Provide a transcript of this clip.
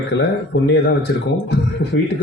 வைக்கல, பொண்ணையே தான் வச்சுருக்கோம் வீட்டுக்கு.